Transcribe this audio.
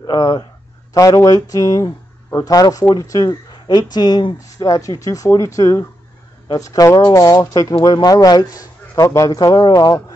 Title 18 or Title 42, 18, Statute 242. That's color of law, taking away my rights by the color of law.